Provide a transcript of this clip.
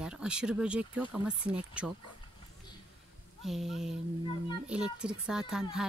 Aşırı böcek yok ama sinek çok. Elektrik zaten her